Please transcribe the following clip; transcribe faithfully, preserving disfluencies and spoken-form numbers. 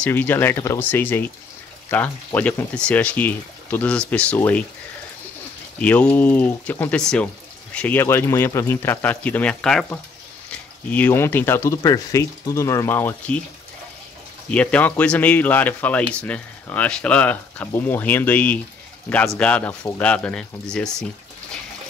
Servir de alerta pra vocês aí, tá? Pode acontecer, acho que todas as pessoas aí. E eu, o que aconteceu? Eu cheguei agora de manhã pra vir tratar aqui da minha carpa. E ontem tá tudo perfeito, tudo normal aqui. E até uma coisa meio hilária falar isso, né? Eu acho que ela acabou morrendo aí, engasgada, afogada, né? Vamos dizer assim.